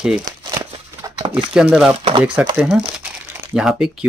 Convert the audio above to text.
इसके अंदर आप देख सकते हैं यहाँ पे